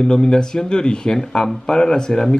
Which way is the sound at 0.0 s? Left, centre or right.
Centre.